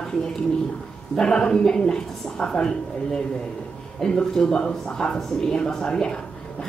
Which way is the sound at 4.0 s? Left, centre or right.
Centre.